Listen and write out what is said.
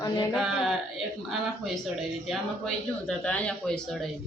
અને એક આમાં કોઈ સડાવી હતી, આમાં કોઈ ગયું તો અહીંયા કોઈ સડાવી.